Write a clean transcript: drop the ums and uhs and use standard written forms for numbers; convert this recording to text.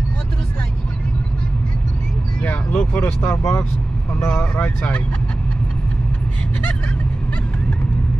Oh, terus lagi. Yeah, look for the Starbucks on the right side.